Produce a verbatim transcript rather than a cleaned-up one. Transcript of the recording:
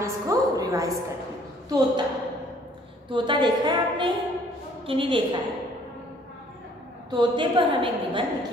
इसको रिवाइज करती हूँ। तोता, तोता देखा है आपने कि नहीं देखा है? तोते पर हम एक निबंध।